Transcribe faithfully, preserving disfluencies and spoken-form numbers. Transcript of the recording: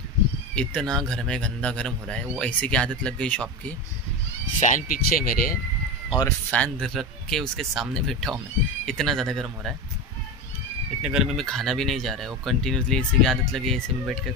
इतना घर में गंदा गर्म हो रहा है, वो ए सी की आदत लग गई शॉप की। फ़ैन पीछे मेरे और फ़ैन रख के उसके सामने बैठा हूँ मैं, इतना ज़्यादा गर्म हो रहा है। इतने गर्मी में खाना भी नहीं जा रहा है। वो कंटिन्यूसली ए सी की आदत लगी, ए सी में बैठ के।